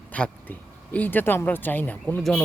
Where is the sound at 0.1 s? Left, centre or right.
Centre.